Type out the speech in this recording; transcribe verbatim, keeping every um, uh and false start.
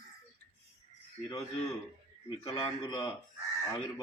ఈరోజు వికలాంగుల ఆవిర్భావ.